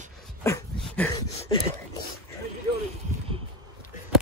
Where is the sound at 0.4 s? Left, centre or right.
Centre.